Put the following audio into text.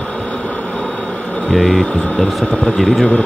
E aí, dando seta para direita, jogando.